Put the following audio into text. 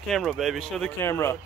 Camera, baby, show the camera.